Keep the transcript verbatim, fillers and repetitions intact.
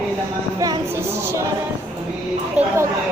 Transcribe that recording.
Francis Gerald. Ito.